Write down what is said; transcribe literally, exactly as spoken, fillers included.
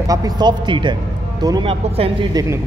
काफ़ी soft seat है, दोनों में आपको सेम सीट देखने को।